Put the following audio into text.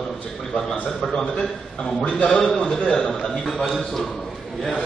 Check பண்ணி பார்க்கலாம் sir. But வந்துட்டு நம்ம முடிந்த அளவுக்கு வந்துட்டு நம்ம தண்ணிக்கு பதில் சொல்லணும். ஏன்?